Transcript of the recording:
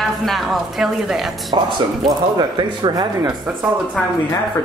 Have now, I'll tell you that. Awesome. Well, Helga, thanks for having us. That's all the time we have for